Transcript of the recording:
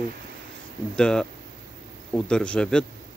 Да одържавят.